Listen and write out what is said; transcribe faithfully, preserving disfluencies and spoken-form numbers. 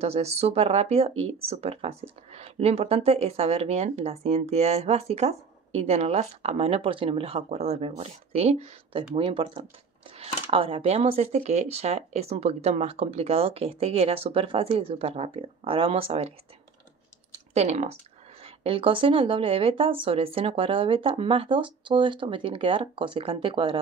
Entonces, súper rápido y súper fácil. Lo importante es saber bien las identidades básicas y tenerlas a mano por si no me los acuerdo de memoria, ¿sí? Entonces, muy importante. Ahora, veamos este que ya es un poquito más complicado que este que era súper fácil y súper rápido. Ahora vamos a ver este. Tenemos el coseno al doble de beta sobre el seno cuadrado de beta más dos. Todo esto me tiene que dar cosecante cuadrado.